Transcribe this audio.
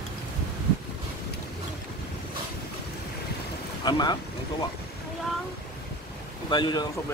ហើយមកនឹងស៊ុប តែយកយកស៊ុប។